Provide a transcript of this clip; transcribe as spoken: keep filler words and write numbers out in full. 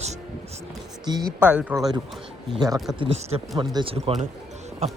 സ്റ്റീപ്പായിട്ടുള്ളൊരു ഇറക്കത്തിൽ step പണിത് വെച്ചേക്കുവാണ്.